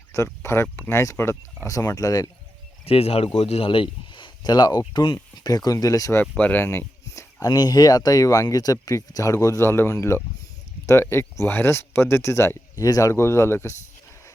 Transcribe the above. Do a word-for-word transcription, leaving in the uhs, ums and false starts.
तर फरक नाहीच पडत असं म्हटलं जाईल. जे झाड गोजू झालं आहे त्याला उपटून फेकून दिल्याशिवाय पर्याय नाही. आणि हे आता हे वांगीचं पीक झाड गोजू झालं म्हटलं तर एक व्हायरस पद्धतीचं आहे. हे झाड गोजू झालं की.